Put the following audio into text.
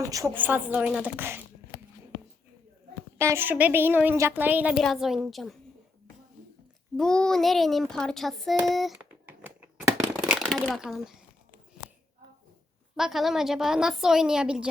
Çok fazla oynadık. Ben şu bebeğin oyuncaklarıyla biraz oynayacağım. Bu nerenin parçası? Hadi bakalım. Bakalım acaba nasıl oynayabileceğim.